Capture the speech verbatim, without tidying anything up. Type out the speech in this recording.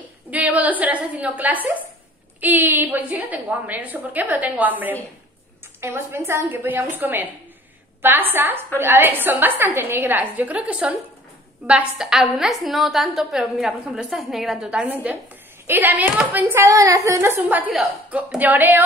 Yo llevo dos horas haciendo clases y pues yo ya tengo hambre, no sé por qué, pero tengo hambre. Sí. Hemos pensado en que podíamos comer pasas, porque, a ver, son bastante negras, yo creo que son bast- algunas no tanto, pero mira, por ejemplo, esta es negra totalmente. Y también hemos pensado en hacernos un batido de Oreo.